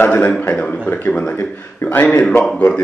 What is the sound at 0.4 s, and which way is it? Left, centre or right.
A man's voice, left.